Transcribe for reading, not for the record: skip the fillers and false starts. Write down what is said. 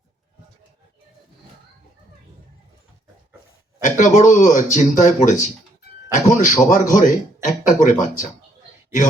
একটা বড় চিন্তায় পড়েছি। এখন সবার ঘরে একটা করে বাচ্চা।